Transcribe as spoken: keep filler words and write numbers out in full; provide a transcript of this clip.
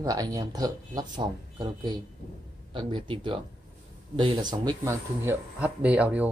Và anh em thợ lắp phòng karaoke đặc biệt tin tưởng. Đây là dòng mic mang thương hiệu hát đê Audio.